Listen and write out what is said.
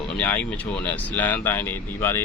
အများကြီးမချိုးနဲ့လမ်းတိုင်းတွေဒီပါလေး။